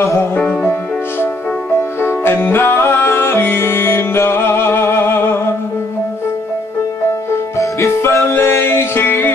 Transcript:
And not enough. But if I lay here.